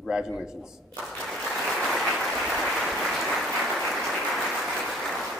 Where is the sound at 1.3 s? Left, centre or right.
Centre.